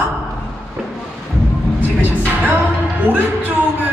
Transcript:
찍으셨으면 오른쪽을.